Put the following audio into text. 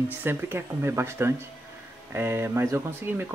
A gente sempre quer comer bastante, mas eu consegui me